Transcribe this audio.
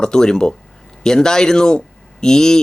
പുറത്തു വരുമ്പോൾ എന്തായിരുന്നു ഈ